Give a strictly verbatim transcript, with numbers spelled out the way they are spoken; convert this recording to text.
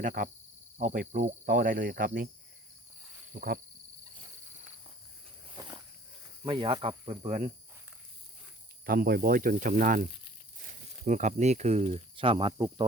นะครับ เอาไปปลูกต่อได้เลยครับนี่ ดูครับ ไม่ยากกับเพื่อนๆทำบ่อยๆจนชำนาญ นะครับนี่คือสามารถปลูกต่อ